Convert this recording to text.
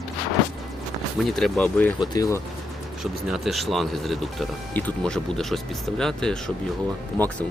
Мені треба, аби хватило, щоб зняти шланги з редуктора. І тут може буде щось підставляти, щоб його по максимуму.